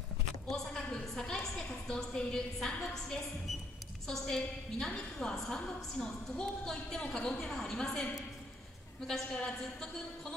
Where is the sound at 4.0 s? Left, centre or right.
Centre.